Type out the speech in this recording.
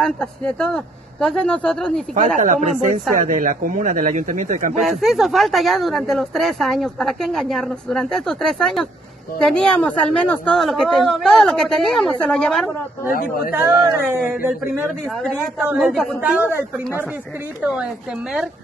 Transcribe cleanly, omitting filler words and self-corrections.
Plantas y de todo. Entonces nosotros ni siquiera Falta la presencia de la comuna, del Ayuntamiento de Campeche. Pues hizo falta ya durante los 3 años, ¿para qué engañarnos? Durante estos 3 años teníamos al menos todo lo que teníamos, se lo llevaron. El diputado del primer distrito, el diputado del primer distrito, Mer,